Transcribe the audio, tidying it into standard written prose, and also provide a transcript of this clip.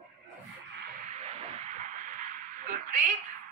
Gurpreet.